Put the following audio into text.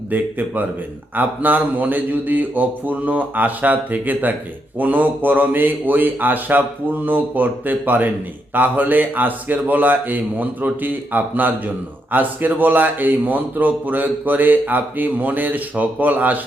দেখতে পারবেন। আপনার মনে যদি অপূর্ণ আশা থেকে থাকে, কোনো কর্মে ওই আশা পূর্ণ করতে পারেননি, তাহলে আজকের বলা এই মন্ত্রটি আপনার জন্য। আজকের বলা এই মন্ত্র প্রয়োগ করে আপনি মনের সকল আশা।